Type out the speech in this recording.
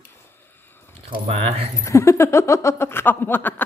ข้าวหมา ข้าวหมา